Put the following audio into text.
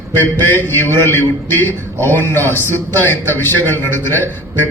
ಪೆಪೆ ಈ ಊರಲ್ಲಿ ಹುಟ್ಟಿ ಅವನ ಸುತ್ತ ಇಂಥ ವಿಷಯಗಳು ನಡೆದ್ರೆ.